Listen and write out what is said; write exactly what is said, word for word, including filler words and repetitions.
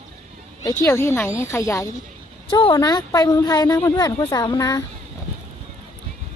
ไปเที่ยวที่ไหนนี่ขยะโจ้นะ ไปเมืองไทยนะเพื่อนๆคุณสาวนะ